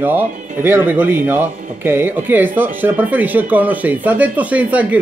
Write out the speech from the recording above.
È vero Begolino? Ok, ho chiesto se lo preferisce con o senza, ha detto senza anche